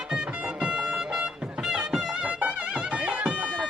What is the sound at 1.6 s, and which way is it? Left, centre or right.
Music, centre.